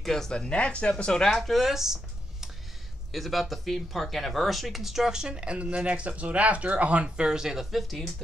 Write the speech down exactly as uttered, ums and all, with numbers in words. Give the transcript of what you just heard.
Because the next episode after this is about the theme park anniversary construction, and then the next episode after, on Thursday the fifteenth,